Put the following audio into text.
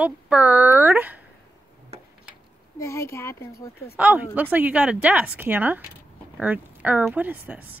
Bird. The heck happens with this? Oh, looks like you got a desk, Hannah. Or what is this?